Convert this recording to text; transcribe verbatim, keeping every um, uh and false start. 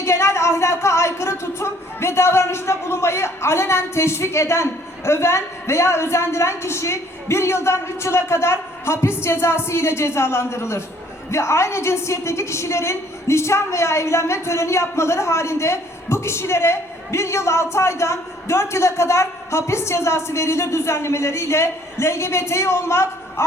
Genel ahlaka aykırı tutum ve davranışta bulunmayı alenen teşvik eden, öven veya özendiren kişi bir yıldan üç yıla kadar hapis cezası ile cezalandırılır. Ve aynı cinsiyetteki kişilerin nişan veya evlenme töreni yapmaları halinde bu kişilere bir yıl altı aydan dört yıla kadar hapis cezası verilir düzenlemeleriyle L G B T olmak.